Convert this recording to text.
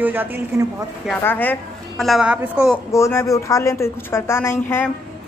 हो जाती है, लेकिन बहुत प्यारा है। मतलब आप इसको गोद में भी उठा लें तो ये कुछ करता नहीं है।